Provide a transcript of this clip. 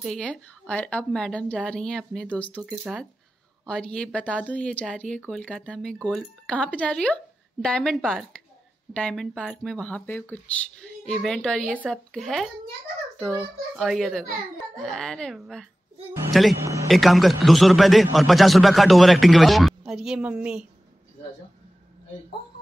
गई है और अब मैडम जा रही हैं अपने दोस्तों के साथ। और ये बता दूं, ये जा रही है कोलकाता में गोल, कहाँ पे जा रही हो? Diamond park. Diamond park में वहाँ पे कुछ इवेंट और ये सब है। तो और ये देखो, अरे वाह। चले एक काम कर, 200 रुपए दे और 50 रुपए काट ओवर एक्टिंग के वजह। और ये मम्मी।